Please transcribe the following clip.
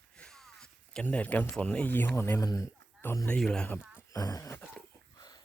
กันแดดกันฝนไอ้ยี่ห้อนี้มันทนได้อยู่แล้วครับ